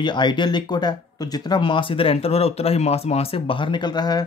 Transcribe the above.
ये ideal liquid है, तो जितना मास इधर एंटर हो रहा है उतना ही मास वहां से बाहर निकल रहा है।